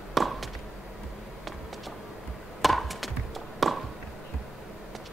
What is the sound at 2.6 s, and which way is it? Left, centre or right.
Music, centre.